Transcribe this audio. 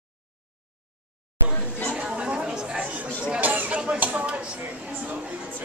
These guys.